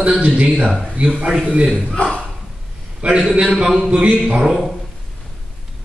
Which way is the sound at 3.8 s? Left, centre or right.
Right.